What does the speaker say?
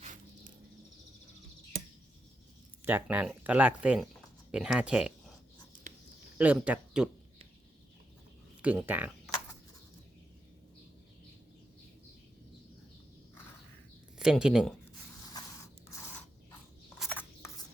จากนั้นก็ลากเส้นเป็น5แฉก เริ่มจากจุด กึ่งกลาง เส้นที่1